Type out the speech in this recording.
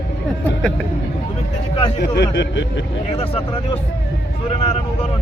तुम्ही त्याची काळजी करू नका. एकदा 17 दिवस सूर्यनारायण उगवला.